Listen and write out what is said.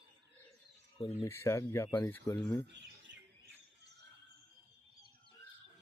কলমির শাক, জাপানিজ কলমি।